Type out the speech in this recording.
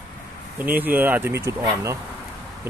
ตัวนี้คืออาจจะมีจุดอ่อนเนาะ